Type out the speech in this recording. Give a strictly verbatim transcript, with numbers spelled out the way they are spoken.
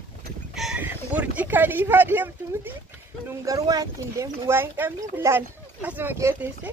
Burji Kaliifaa deemtu miti. Nun garuu waa ittiin deemnu waa hin qabneef laal asuma kee teessee.